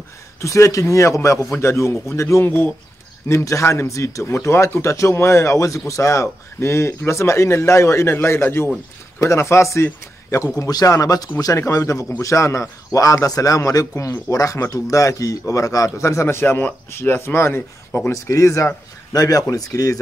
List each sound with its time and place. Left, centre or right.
0.4 s a man's voice: left
2.4 s speech: left
3.3 s a man's voice: left
18.1 s a man's voice: left